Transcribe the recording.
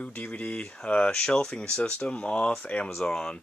DVD shelving system off Amazon.